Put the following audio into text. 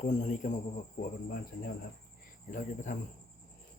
คนวันนี้ก็มาพบกับครัวบ้านๆ Channel นะครับเดี๋ยวเราจะไปทำ